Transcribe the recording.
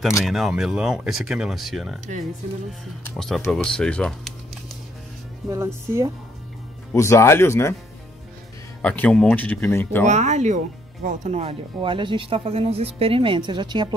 Também, né? Ó, melão. Esse aqui é melancia, né? É, esse é melancia. Vou mostrar pra vocês, ó. Melancia. Os alhos, né? Aqui é um monte de pimentão. O alho, volta no alho. O alho a gente tá fazendo uns experimentos. Eu já tinha